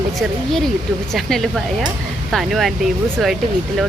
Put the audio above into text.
ചെറിയൊരു YouTube ചാനലുമായ Tanu and ദേവൂസുമായിട്ട് വീട്ടിലോട്ട്.